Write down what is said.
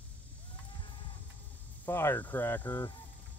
Firecracker.